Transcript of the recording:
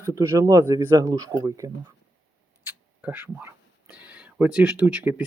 Тут уже лазив і заглушку викинув. Кошмар. Оці штучки.